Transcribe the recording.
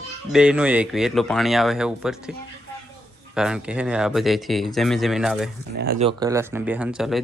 બે નો એકવી એટલું પાણી આવે છે ઉપરથી, કારણ કે હે ને આ બધેથી જમીન જમીન આવે. અને આ જો કૈલાસને બે હંચા લઈ.